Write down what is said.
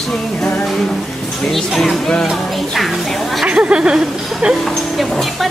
นี่แถมให้ตี 3แล้วอะ เดี๋ยวพรุ่งนี้เปิ้ล